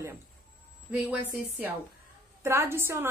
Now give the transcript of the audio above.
Vem o essencial tradicional.